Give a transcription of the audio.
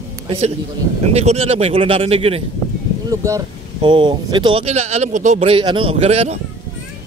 Eh, Ay, hindi ko rin alam. Hindi ko rin alam, ngayon ko lang narinig yun eh. Yung lugar. Oo. Ito, alam ko to, Bray, ano, Gary, ano?